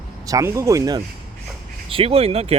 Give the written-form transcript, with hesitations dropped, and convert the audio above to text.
잠그고 있는, 쥐고 있는.